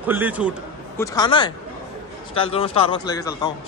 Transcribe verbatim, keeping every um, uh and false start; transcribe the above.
खुली छूट। कुछ खाना है? स्टाइल तो मैं स्टारबक्स लेके चलता हूँ।